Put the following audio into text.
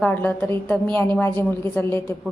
काढलं. तर इथं मी आणि माझी मुलगी चालले ते पुढे.